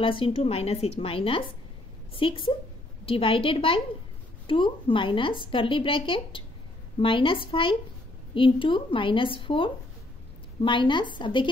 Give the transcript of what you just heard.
Plus into minus is minus 6 divided by 2 minus curly bracket minus 5 into minus 4 minus, अब देखिए।